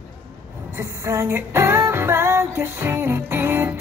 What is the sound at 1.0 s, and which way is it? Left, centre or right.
Music, right.